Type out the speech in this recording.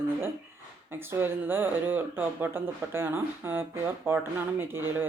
Next വരുന്നത് ഒരു top bottom ദുപ്പട്ടയാണ്. പ്യുവർ കോട്ടൺ ആണ് മെറ്റീരിയൽ.